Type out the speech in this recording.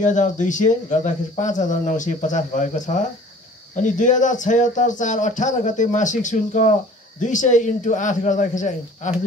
2200 गर्दाखेरि 5950 भएको छ। अनि 2076 4 18 गते मासिक शुल्क 200 इन्टु 8 गर्दाखेरि 8।